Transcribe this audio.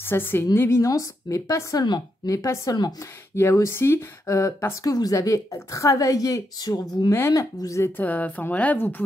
Ça, c'est une évidence, mais pas seulement. Mais pas seulement. Il y a aussi parce que vous avez travaillé sur vous-même, vous êtes, enfin voilà, vous pouvez.